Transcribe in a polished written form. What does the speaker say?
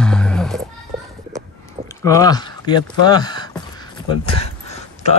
Ah, kiyat pa.